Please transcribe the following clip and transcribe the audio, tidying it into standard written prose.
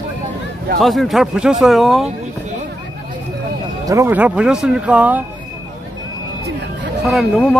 가수님 잘 보셨어요? 여러분 잘 보셨습니까? 사람이 너무